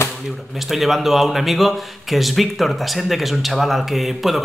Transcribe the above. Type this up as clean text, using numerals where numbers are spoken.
Un libro. Me estoy llevando a un amigo que es Víctor Tasende, que es un chaval al que puedo